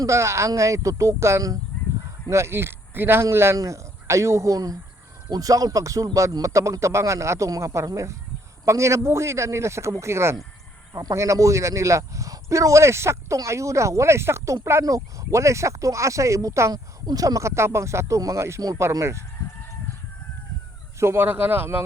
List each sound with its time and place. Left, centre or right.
0.0 s a man's voice: right
10.9 s speech: right
11.2 s speech: right
16.7 s a man's voice: right
21.0 s a man's voice: right
21.2 s speech: right